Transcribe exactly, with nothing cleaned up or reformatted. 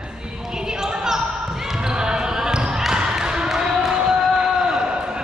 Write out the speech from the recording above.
Easy over.